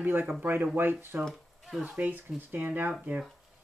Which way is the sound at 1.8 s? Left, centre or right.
Right.